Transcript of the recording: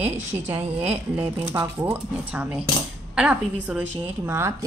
ရှေ့ခြမ်းရဲ့လည်ပင်းပေါက်ကိုညှပ်ချမယ်။အဲ့ဒါပြီးပြီဆိုလို့ရှိရင်ဒီမှာ